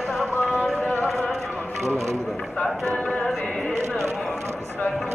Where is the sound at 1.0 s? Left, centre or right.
Centre.